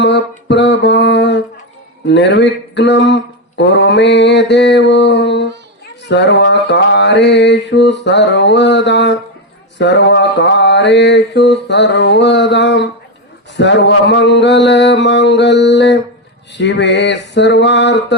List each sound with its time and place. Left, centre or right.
0.0 s mantra: left